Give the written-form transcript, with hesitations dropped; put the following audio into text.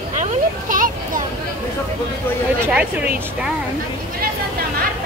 I want to pet them. I try to reach down.